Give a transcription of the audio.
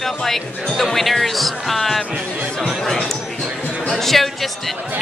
Felt like the winners showed just